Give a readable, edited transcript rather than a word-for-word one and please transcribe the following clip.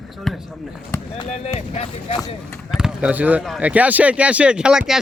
ক্যাশে ক্যাশে খেলা ক্যাশ।